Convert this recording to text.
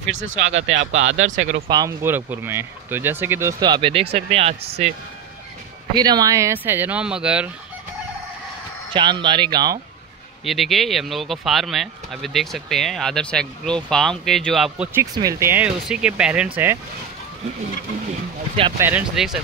फिर से स्वागत है आपका आदर्श एग्रो फार्म गोरखपुर में। तो जैसे कि दोस्तों आप ये देख सकते हैं, आज से फिर हम आए हैं सहजनवा मगर चांदबारी गांव। ये देखिए, ये हम लोगों का फार्म है, आप ये देख सकते हैं। आदर्श एग्रो फार्म के जो आपको चिक्स मिलते हैं उसी के पेरेंट्स हैं, उसे आप पेरेंट्स देख सकते।